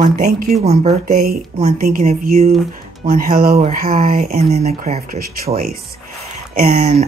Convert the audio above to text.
One thank you, one birthday, one thinking of you, one hello or hi, and then the crafter's choice. And